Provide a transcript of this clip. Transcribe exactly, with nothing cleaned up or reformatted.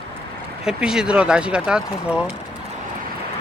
햇빛이 들어 날씨가 따뜻해서.